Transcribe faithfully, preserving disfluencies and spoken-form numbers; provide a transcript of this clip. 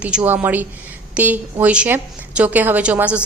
જોવા મળતી હોય છે. જોકે હવે ચોમાસું.